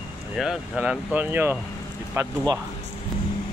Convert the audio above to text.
Ayan, San Antonio de Padua.